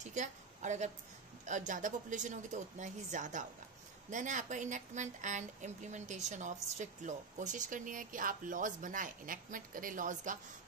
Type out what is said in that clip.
ठीक है, और अगर ज़्यादा पॉपुलेशन होगी तो उतना ही ज़्यादा होगा। Then है आपका enactment and implementation of strict law. कोशिश करनी है कि आप लॉज बनाएं, इनेक्टमेंट करें लॉज का।